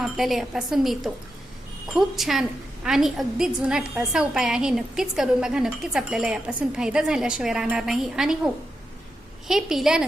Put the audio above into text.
आपल्याला यापासून मिळतो. खूप छान आणि अगदी जुनाट असा उपाय आहे. नक्कीच करून बघा, नक्कीच आपल्याला यापासून फायदा झाल्याशिवाय राहणार नाही. आणि हो, हे पिल्यानंतर.